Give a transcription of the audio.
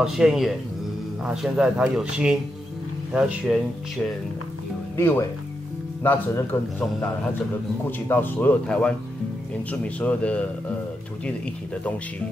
县议员啊，现在他有心，他要选立委，那责任更重大了。他整个顾及到所有台湾原住民所有的土地的议题的东西。